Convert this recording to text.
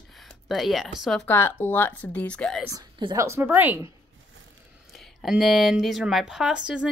But yeah, so I've got lots of these guys because it helps my brain. And then these are my pastas.